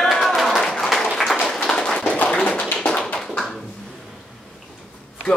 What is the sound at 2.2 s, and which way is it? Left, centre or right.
Tap, left.